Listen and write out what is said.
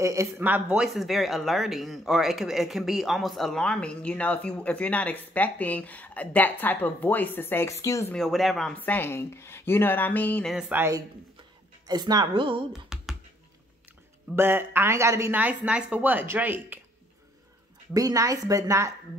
My voice is very alerting, or it can be almost alarming, you know, if you're not expecting that type of voice to say, excuse me, or whatever I'm saying, you know what I mean? And it's like, it's not rude, but I ain't got to be nice. Nice for what? Drake. Be nice, but not.